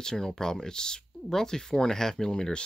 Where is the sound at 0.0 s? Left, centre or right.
Centre.